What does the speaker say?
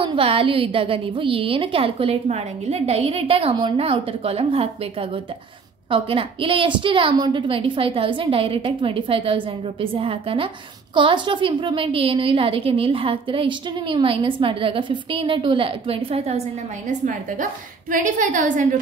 ಒಂದು ವ್ಯಾಲ್ಯೂ ಇದ್ದಾಗ ನೀವು ಏನು ಕ್ಯಾಲ್ಕುಲೇಟ್ ಮಾಡೋಂಗಿಲ್ಲ, ಡೈರೆಕ್ಟಾಗಿ ಅಮೌಂಟ್ನ ಔಟರ್ ಕಾಲಮ್ಗೆ ಹಾಕಬೇಕಾಗುತ್ತೆ, ಓಕೆನಾ? ಇಲ್ಲ ಎಷ್ಟಿದೆ ಅಮೌಂಟು? 25,000. ಡೈರೆಕ್ಟಾಗಿ 25,000 ರುಪೀಸೇ ಹಾಕೋಣ. Cost of improvement ಏನೂ ಇಲ್ಲ, ಅದಕ್ಕೆ ನಿಲ್ ಹಾಕ್ತೀರಾ. ಇಷ್ಟನ್ನು ನೀವು ಮೈನಸ್ ಮಾಡಿದಾಗ 50ಯಿಂದ 25,000ನ ಮೈನಸ್ ಮಾಡಿದಾಗ 25,000.